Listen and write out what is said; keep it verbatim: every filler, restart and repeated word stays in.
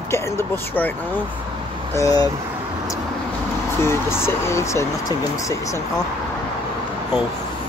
Getting the bus right now um, to the city, so Nottingham City Centre. Oh.